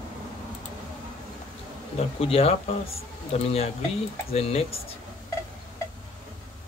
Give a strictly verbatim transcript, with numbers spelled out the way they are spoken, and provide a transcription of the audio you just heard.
Nitakuja hapa, nitaminya agree, then next.